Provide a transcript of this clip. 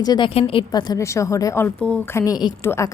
যে দেখেন ইট পাথরের শহরে অল্পখানি একটু।